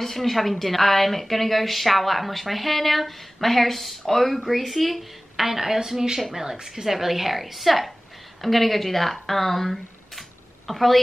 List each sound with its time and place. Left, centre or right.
0.0 s a woman's voice: centre
5.5 s a woman's voice: centre